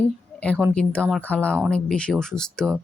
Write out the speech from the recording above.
এখন কিন্তু আমার খালা অনেক বেশি অসুস্থ।